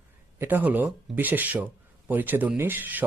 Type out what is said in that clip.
এটা হলো বিশেষ্য, পরিচ্ছেদ 19।